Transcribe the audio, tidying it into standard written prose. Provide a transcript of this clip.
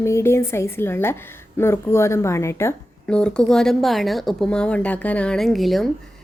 Medium സൈസിലുള്ള നുറുക്ക് ഗോതമ്പാണ് കേട്ടോ. നുറുക്ക് ഗോതമ്പാണ് ഉപ്പുമാവ് ഉണ്ടാക്കാനാണെങ്കിലും.